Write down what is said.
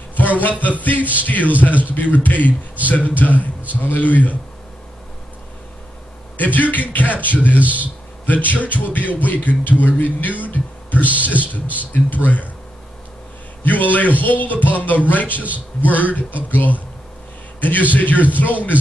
For what the thief steals has to be repaid 7 times. Hallelujah. If you can capture this, the church will be awakened to a renewed persistence in prayer. You will lay hold upon the righteous word of God. And you said your throne is